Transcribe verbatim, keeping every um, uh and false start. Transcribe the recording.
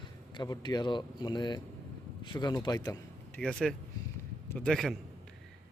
কাপড়টি আরও মানে শুকানো পাইতাম, ঠিক আছে। তো দেখেন।